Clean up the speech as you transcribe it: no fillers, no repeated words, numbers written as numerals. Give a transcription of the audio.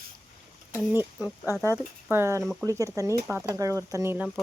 தண்ணி, அதாவது இப்போ நம்ம குளிக்கிற தண்ணி, பாத்திரம் கழுவுற தண்ணியெல்லாம்.